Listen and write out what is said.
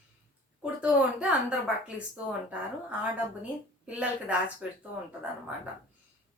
కుడుతూ ఉంటే అందరు బట్టలు ఇస్తూ ఉంటారు. ఆ డబ్బుని పిల్లలకి దాచిపెడుతూ ఉంటుంది అనమాట.